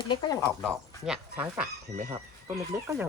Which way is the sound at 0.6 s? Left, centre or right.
Centre.